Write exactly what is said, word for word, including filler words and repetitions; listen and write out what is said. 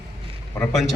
ప్రపంచ.